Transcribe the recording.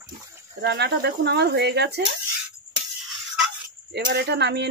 রান্নাটা দেখুন আমার হয়ে গেছে। এবার এটা নামিয়ে।